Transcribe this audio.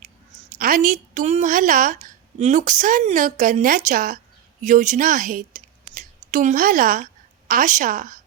आणि तुम्हाला नुकसान न करण्याच्या योजना आहेत. तुम्हाला आशा.